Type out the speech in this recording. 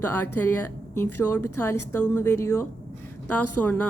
Arteria infraorbitalis dalını veriyor. Daha sonra